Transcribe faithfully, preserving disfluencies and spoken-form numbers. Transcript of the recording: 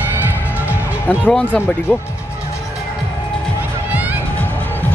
And throw on somebody, go.